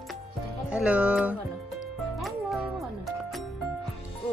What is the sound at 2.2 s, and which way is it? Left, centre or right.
Music, centre.